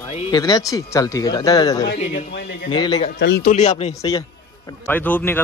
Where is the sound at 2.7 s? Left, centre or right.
Centre.